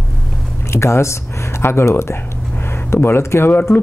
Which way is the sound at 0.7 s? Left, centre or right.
Left.